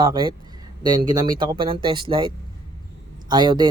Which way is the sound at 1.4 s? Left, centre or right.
Centre.